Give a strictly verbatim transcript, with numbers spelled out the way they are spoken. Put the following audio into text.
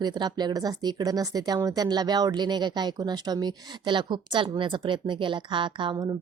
तर आपल्याकडेच असते, इकडं नसते. त्यामुळे त्यांना बी आवडली नाही का काय कोणास ठाऊक. मी त्याला खूप चालण्याचा प्रयत्न केला, खा खा म्हणून.